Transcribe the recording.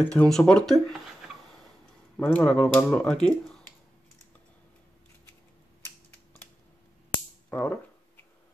Este es un soporte, ¿vale? Para colocarlo aquí. Ahora.